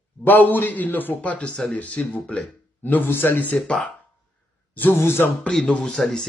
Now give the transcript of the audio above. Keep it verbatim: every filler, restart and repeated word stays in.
Bah Oury, il ne faut pas te salir, s'il vous plaît. Ne vous salissez pas. Je vous en prie, ne vous salissez.